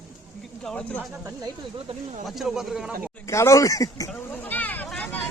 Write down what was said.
கடவுள்.